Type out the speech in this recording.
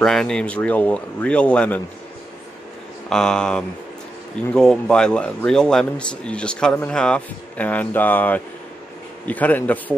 Brand name's ReaLemon. You can go out and buy real lemons. You just cut them in half, and you cut it into